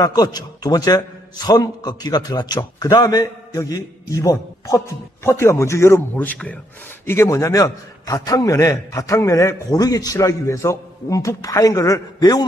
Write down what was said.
껐죠. 두 번째 선 꺾기가 들어갔죠. 그 다음에 여기 2번 퍼티입니다. 퍼티가 뭔지 여러분 모르실 거예요. 이게 뭐냐면 바탕면에 고르게 칠하기 위해서 움푹 파인 거를 메우는.